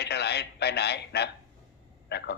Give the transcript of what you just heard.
ถลายไปไหนนะ แล้วก็